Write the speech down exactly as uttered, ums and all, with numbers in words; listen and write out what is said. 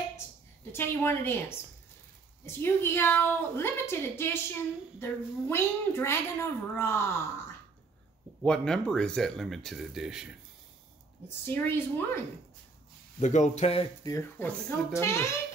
To tell you what it is. It's Yu-Gi-Oh! Limited Edition, the Winged Dragon of Ra. What number is that limited edition? It's Series one. The gold tag, dear. What's the, the gold number? Tag?